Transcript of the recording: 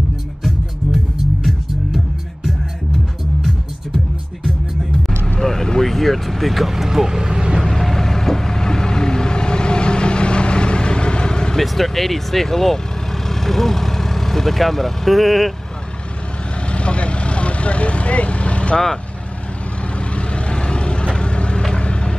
Alright, we're here to pick up the boat. Mr. Eddie, say hello to the camera. Okay, I'm gonna start this. Hey. Ah.